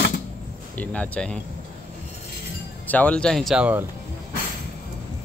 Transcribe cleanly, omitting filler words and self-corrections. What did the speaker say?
ये ना चाही। चावल चाही, चावल।